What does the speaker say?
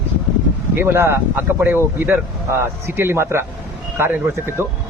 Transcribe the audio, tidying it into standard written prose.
ಕೇವಲ ಅಕ್ಕಪಡೆಯು ಬೀದರ್ ಸಿಟಿಯಲ್ಲಿ ಮಾತ್ರ ಕಾರ್ಯನಿರ್ವಹಿಸುತ್ತಿತ್ತು.